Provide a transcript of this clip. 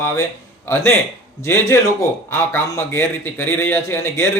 આવે અને જે જે લોકો આ કામમાં ગેરરીતિ કરી રહ્યા છે અને ગેર